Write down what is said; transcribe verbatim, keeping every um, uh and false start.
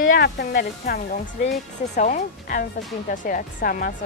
Vi har haft en väldigt framgångsrik säsong, även fast vi inte har spelat tillsammans.